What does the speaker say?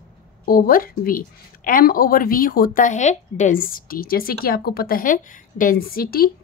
over V। M over V होता है density, जैसे कि आपको पता है डेंसिटी।